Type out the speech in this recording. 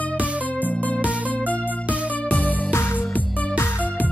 (no speech)